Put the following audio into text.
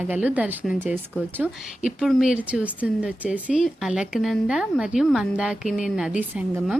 దర్శనం చేసుకోవచ్చు. ఇప్పుడు మీరు చూస్తుంది వచ్చేసి అలకనంద మరియు మందాకిని నది సంగమం.